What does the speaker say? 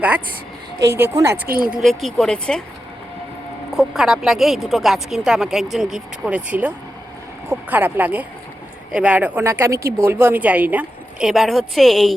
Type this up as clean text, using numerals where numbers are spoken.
গাছ। এই দেখুন আজকে ইঁদুরে কি করেছে, খুব খারাপ লাগে। এই দুটো গাছ কিন্তু আমাকে একজন গিফট করেছিল, খুব খারাপ লাগে। এবার ওনাকে আমি কি বলবো আমি জানি না। এবার হচ্ছে এই।